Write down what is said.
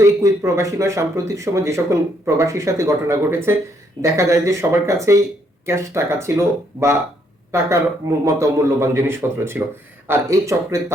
এই কুয়েত প্রবাসী নয়, সাম্প্রতিক সময় যে সকল প্রবাসীর সাথে ঘটনা ঘটেছে, দেখা যায় যে সবার কাছেই ক্যাশ টাকা ছিল বা টাকার মতো মূল্যবান জিনিসপত্র ছিল। আর এই চক্রের